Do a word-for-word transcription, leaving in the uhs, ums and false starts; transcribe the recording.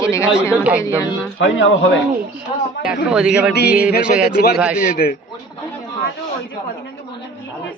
জেনে গেছে আমাকে রিয়ার মা। হয়নি, আবার হবে। দেখো ওদিকে আবার বিয়ে বসে গেছে বিভাস।